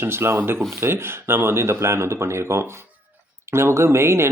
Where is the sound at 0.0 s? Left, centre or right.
Right.